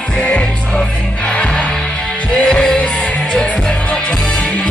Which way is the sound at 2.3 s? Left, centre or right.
Centre.